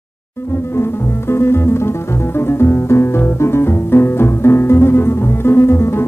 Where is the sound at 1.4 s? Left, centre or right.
Left.